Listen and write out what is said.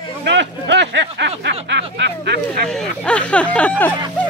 No.